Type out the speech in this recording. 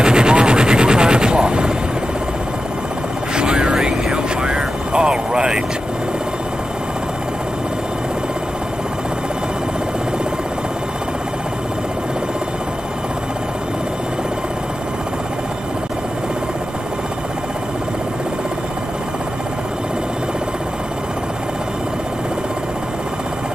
Enemy armor, you were 9 o'clock. Firing Hellfire. All right.